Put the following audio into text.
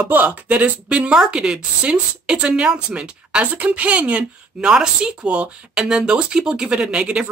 A book that has been marketed since its announcement as a companion, not a sequel, and then those people give it a negative